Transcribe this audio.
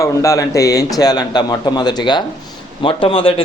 ఉండాలంటే ఏం చేయాలంట? మొట్టమొదటి.